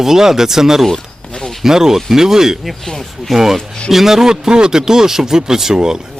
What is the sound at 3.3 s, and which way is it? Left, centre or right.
Speech, centre.